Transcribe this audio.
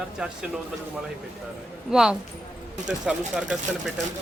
490 मध्ये तुम्हाला हे भेटणार आहे. ते चालू सारखं असताना पॅटर्न.